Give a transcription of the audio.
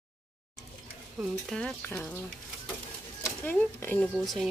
Ang takaw. Ay, inubusan.